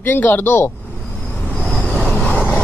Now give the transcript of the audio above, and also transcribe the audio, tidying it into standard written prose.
कर दो।